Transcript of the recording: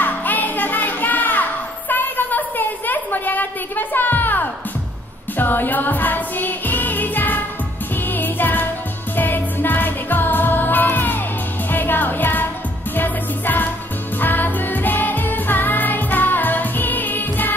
ええじゃないか。最後のステージです。盛り上がっていきましょう。豊橋いいじゃんいいじゃん、手つないでこう。笑顔や優しさあふれるマイタウンいいじゃん。